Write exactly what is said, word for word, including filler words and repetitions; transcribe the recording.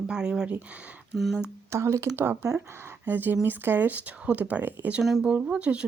ভারী ভারী, তাহলে কিন্তু আপনার যে মিসক্যারেজ হতে পারে। এজন্য আমি বলবো যে।